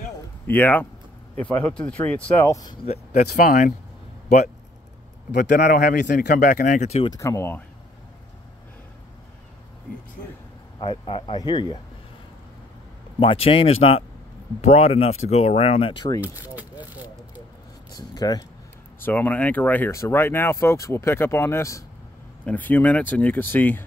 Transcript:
Yeah, if I hook to the tree itself, that's fine. But then I don't have anything to come back and anchor to with the Comealong. I hear you. My chain is not broad enough to go around that tree. Okay, so I'm going to anchor right here. So right now, folks, we'll pick up on this in a few minutes, and you can see.